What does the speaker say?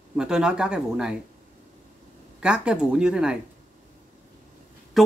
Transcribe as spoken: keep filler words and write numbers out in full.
Mà tôi nói các cái vụ này, các cái vụ như thế này.